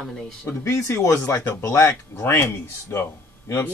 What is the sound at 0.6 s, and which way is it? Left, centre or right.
Speech, left.